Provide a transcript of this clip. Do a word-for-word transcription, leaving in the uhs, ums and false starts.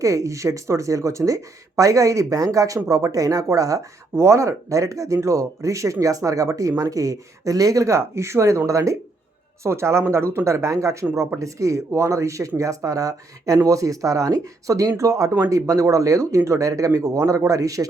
ఈ షెడ్స్ తోటి సేల్కి వచ్చింది. పైగా ఇది bank auction property అయినా కూడా ఓనర్ డైరెక్ట్గా దీంట్లో రిజిస్ట్రేషన్ చేస్తున్నారు కాబట్టి మనకి లీగల్గా ఇష్యూ అనేది ఉండదండి. సో చాలామంది అడుగుతుంటారు, బ్యాంక్ ఆక్షన్ ప్రాపర్టీస్కి ఓనర్ రిజిస్ట్రేషన్ చేస్తారా, ఎన్ఓసి ఇస్తారా అని. సో దీంట్లో అటువంటి ఇబ్బంది కూడా లేదు. దీంట్లో డైరెక్ట్గా మీకు ఓనర్ కూడా రిజిస్ట్రేషన్.